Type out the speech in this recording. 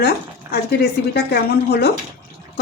আজকে রেসিপিটা কেমন হলো?